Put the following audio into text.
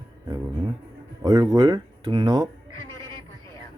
여기 보면 얼굴 등록. 카메라를 보세요.